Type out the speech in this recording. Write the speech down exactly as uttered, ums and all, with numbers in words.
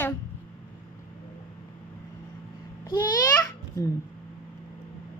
P. Hmm.